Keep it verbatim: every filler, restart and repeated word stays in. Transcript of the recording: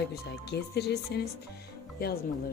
Güzel gezdirirseniz yazmaları.